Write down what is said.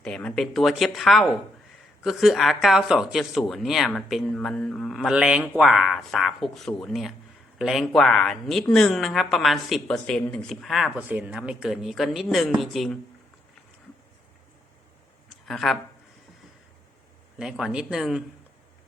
แต่มันเป็นตัวเทียบเท่า ก็คือ R9270 เนี่ยมันแรงกว่า 360 เนี่ย แรงกว่านิดนึงนะครับ ประมาณ 10%ถึง 15%นะครับ ไม่เกินนี้ก็นิดนึงจริงๆนะครับ แรงกว่านิดนึง